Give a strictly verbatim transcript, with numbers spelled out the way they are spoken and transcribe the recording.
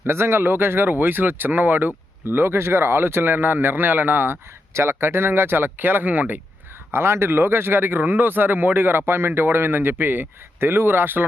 నిజంగా లోకేష్ గారు వయసులో చిన్నవాడు. లోకేష్ గారు ఆలోచనలైనా నిర్ణయాలైనా చాలా కఠినంగా, చాలా కీలకంగా ఉంటాయి. అలాంటి లోకేష్ గారికి రెండోసారి మోడీ గారు అపాయింట్మెంట్ ఇవ్వడం ఏందని చెప్పి తెలుగు రాష్ట్రాల్లో.